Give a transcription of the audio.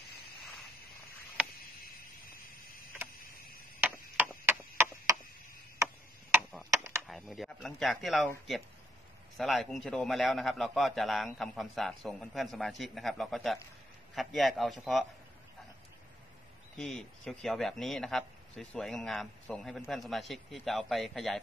ถ่ายมือเดียวครับหลังจากที่เราเก็บ สาหร่ายพุงชะโดมาแล้วนะครับ เราก็จะล้างทำความสะอาดส่งเพื่อนๆสมาชิกนะครับ เราก็จะ คัดแยกเอาเฉพาะ ที่เขียวๆแบบนี้นะครับ สวยๆงามๆส่งให้เพื่อนๆสมาชิกที่จะเอาไปขยาย